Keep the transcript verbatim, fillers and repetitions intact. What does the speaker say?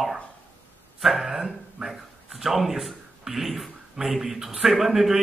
Then make the Germany's belief maybe to seven hundred.